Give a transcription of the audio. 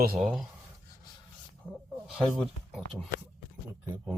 그래서 하이브리드 좀 이렇게 보면.